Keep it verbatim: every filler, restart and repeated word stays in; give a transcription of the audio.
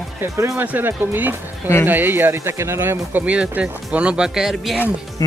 El premio va a ser la comidita. Bueno, ahí ahorita que no nos hemos comido este, pues nos va a caer bien.